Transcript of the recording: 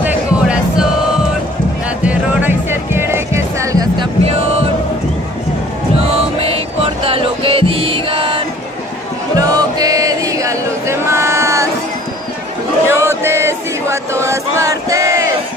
De corazón, la Terrorizer quiere que salgas campeón. No me importa lo que digan, lo que digan los demás. Yo te sigo a todas partes.